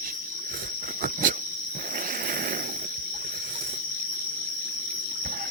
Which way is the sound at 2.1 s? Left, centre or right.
Right.